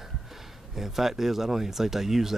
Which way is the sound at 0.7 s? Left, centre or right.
Centre.